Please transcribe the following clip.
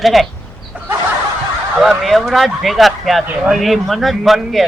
જગાય. આવા બેવડા જ ભેગા થયા છે, એ મન જ ભટકે.